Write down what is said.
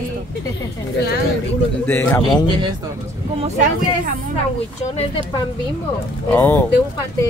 De jamón. ¿Qué es esto? Como sándwich de jamón. Sandwichones de pan Bimbo. Oh. De un paté.